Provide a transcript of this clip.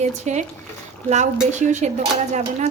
গিয়েছে। লাউ বেশিও সেদ্ধ করা যাবে না।